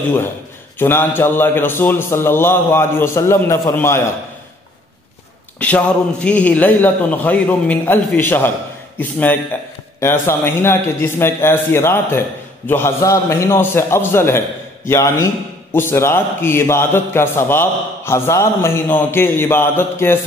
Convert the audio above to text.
है। चुनांचे अल्लाह के रसूल सल्लल्लाहु अलैहि वसल्लम ने फरमाया, शहरुन फ़ीही लैलतुन खैरुम मिन अल्फ़ि शहर, इसमें एक ऐसा महीना कि जिसमें एक ऐसी रात है जो 1000 महीनों से अफजल है, यानी उस रात की इबादत का सवाब 1000 महीनों के इबादत के।